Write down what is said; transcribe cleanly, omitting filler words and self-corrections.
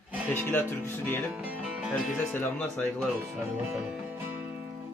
Teşkilat türküsü diyelim. Herkese selamlar, saygılar olsun. Hadi bakalım.